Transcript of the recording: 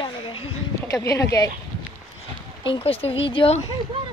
Gabbiano gay. In questo video.